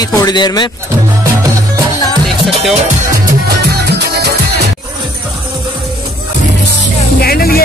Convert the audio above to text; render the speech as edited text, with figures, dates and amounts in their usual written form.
थोड़ी देर में, देख सकते हो।